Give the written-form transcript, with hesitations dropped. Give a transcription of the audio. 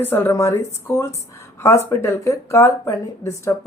சொல்கிற மாதிரி ஸ்கூல்ஸ், ஹாஸ்பிட்டலுக்கு கால் பண்ணி டிஸ்டர்ப்.